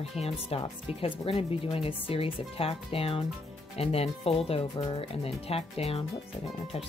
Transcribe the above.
Handstops because we're going to be doing a series of tack down and then fold over and then tack down. Whoops, I don't want to touch